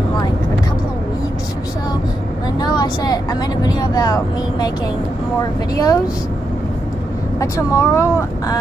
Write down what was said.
Like a couple of weeks or so. I know I said I made a video about me making more videos, but tomorrow.